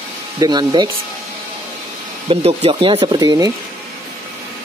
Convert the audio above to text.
Dengan bags, bentuk joknya seperti ini.